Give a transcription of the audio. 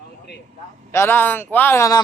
Kanang kuan kanang.